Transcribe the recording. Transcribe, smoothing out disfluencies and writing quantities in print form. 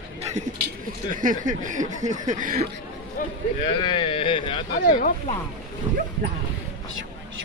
Allez, hop là. Hop là.